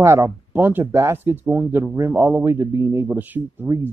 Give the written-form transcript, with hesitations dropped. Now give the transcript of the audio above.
Had a bunch of baskets going to the rim all the way to being able to shoot threes.